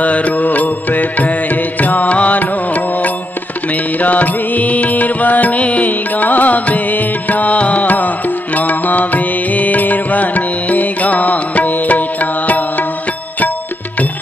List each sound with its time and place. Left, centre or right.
0.0 s music: left
7.8 s music: left